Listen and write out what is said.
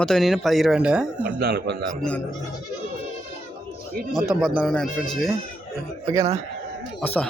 మొత్తం నేను 10 20 అంటే? 14 14. 14. మొత్తం 14 ఉన్నాయి ఫ్రెండ్స్ ఇవి. ఓకేనా, వస్తా.